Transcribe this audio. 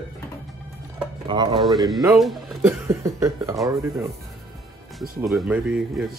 I already know. I already know. Just a little bit, maybe, yeah, just.